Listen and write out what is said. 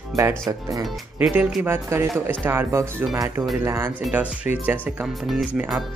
बैठ सकते हैं। रिटेल की बात करें तो स्टारबक्स, जोमैटो, रिलायंस इंडस्ट्रीज जैसे कंपनीज में आप।